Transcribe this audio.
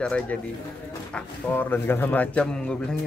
Cara jadi aktor dan segala macam. Gue bilang.